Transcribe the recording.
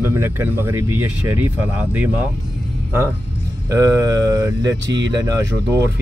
المملكة المغربية الشريفة العظيمة، التي لنا جذور.